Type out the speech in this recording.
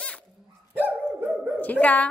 Chica.